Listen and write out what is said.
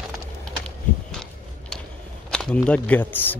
Hyundai Getz.